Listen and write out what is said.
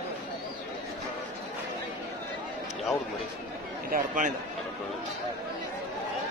ಯಾವ್ದು ಮರಿ? ಇದು ಅರ್ಪಣೆ.